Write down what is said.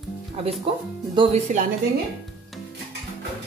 अब इसको 2 विसिल आने देंगे।